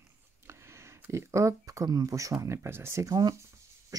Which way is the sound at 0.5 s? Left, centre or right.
Right.